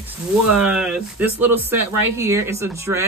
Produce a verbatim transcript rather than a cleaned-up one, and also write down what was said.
was this little set right here. It's a dress.